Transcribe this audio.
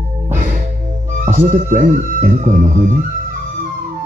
আচলতে প্ৰেম এনেকুৱাই নহয়নে?